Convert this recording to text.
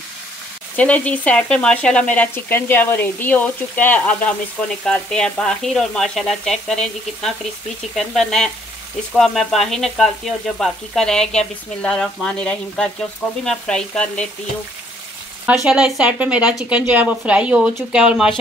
चले जी, इस साइड पे माशाल्लाह मेरा चिकन जो है वो रेडी हो चुका है। अब हम इसको निकालते हैं बाहर और माशाल्लाह चेक करें जी कितना क्रिस्पी चिकन बना है। इसको अब मैं बाहर निकालती हूँ और जो बाकी का रह गया बिस्मिल्लाहिर्रहमानिर्रहीम करके उसको भी मैं फ्राई कर लेती हूँ। माशाल्लाह इस साइड पे मेरा चिकन जो है वो फ्राई हो चुका है और माशाल्लाह।